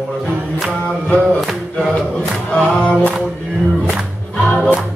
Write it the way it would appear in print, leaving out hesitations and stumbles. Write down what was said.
Wanna be my lovey dove. I want you.